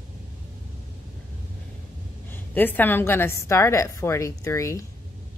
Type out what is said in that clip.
This time I'm going to start at 43.